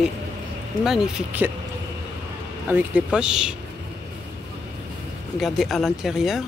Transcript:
Magnifique. Avec des poches. Regardez à l'intérieur.